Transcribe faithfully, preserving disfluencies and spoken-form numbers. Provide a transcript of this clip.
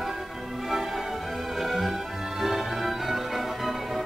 (no speech)